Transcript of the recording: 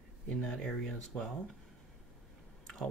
in that area as well. Hot